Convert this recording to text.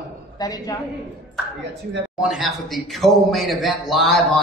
That it, John? We got two one half of the co-main event live on.